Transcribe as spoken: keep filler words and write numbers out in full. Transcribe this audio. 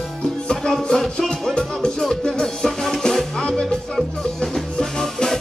Ça comme ça chante, On a chanté, ça comme ça, avec ça chanté. Ça comme ça.